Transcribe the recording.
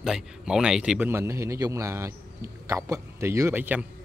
Đây, mẫu này thì bên mình thì nói chung là cọc á, thì dưới 700.